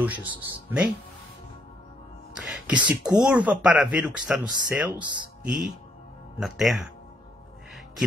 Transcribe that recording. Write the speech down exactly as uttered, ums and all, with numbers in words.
Jesus. Amém? Que se curva para ver o que está nos céus e na terra. Que